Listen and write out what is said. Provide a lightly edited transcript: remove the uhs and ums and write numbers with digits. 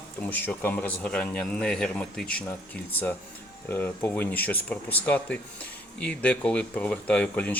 Тому що камера згорання не герметична, кільця повинні щось пропускати. І деколи провертаю.